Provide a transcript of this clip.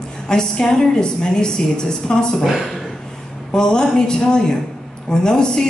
I scattered as many seeds as possible. Well, let me tell you, when those seeds